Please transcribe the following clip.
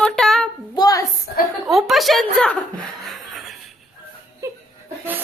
मोठा बॉस उपोषण जा.